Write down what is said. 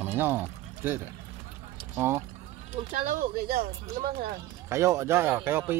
Nya. Cik deh. Oh. Selalu gitu. Nama Kayu aja ya, kayu api.